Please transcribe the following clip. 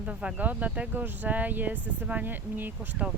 Dlatego że jest zdecydowanie mniej kosztowny.